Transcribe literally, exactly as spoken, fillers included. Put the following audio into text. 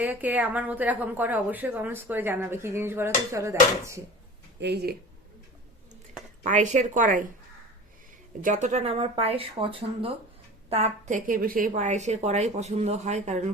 কে আমার মতো এরকম করে অবশ্যই কমেন্টস করে জানাবে। কি জিনিস বলো তো, চলো দেখাচ্ছি। এই যে পায়েসের কড়াই, যতটা না আমার পায়েস পছন্দ তার থেকে বেশি এই পায়েসের কড়াই পছন্দ হয়, কারণ।